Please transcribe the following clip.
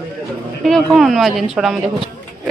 ଏଇଟା କ'ଣ ନୂଆ ଜିନିଷଟା ମୁଁ ଦେଖୁଛି।